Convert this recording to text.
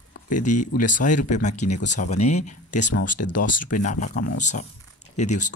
यदि उसले 100 रुपियाँमा किनेको छ भने त्यसमा उसले 10 रुपियाँ नाफा कमाउँछ। यदि उसको।